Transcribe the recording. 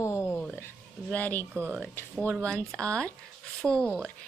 Very good. 4 ones are 4.